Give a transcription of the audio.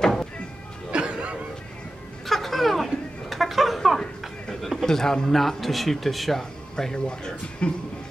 This is how not to shoot this shot. Right here, watch.